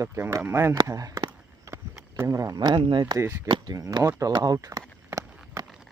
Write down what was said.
तो कैमरामैन है, कैमरामैन नहीं तो skating not allowed.